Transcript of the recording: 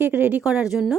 Cake ready করার জন্য।